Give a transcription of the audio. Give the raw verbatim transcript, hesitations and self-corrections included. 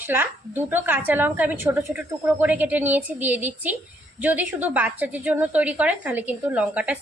মশলা দুটো কাঁচা লঙ্কা আমি ছোট ছোট টুকরো করে কেটে নিয়েছি, দিয়ে দিচ্ছি। যদি শুধু বাচ্চাদের জন্য তৈরি করেন তাহলে কিন্তু লঙ্কাটা।